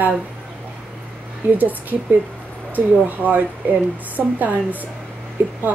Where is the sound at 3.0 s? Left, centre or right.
Right.